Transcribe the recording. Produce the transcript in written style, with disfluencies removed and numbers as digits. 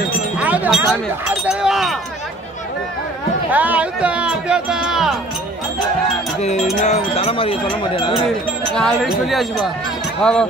சாமி. இது தலைமாரி சொல்ல மாட்டேன், நான் ஆல்ரெடி சொல்லியாச்சுப்பா. வா வா.